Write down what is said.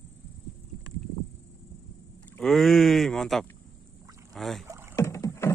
Wih, mantap. Hai.